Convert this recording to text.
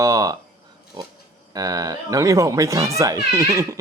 ก็ น้องนี่บอกไม่กล้าใส่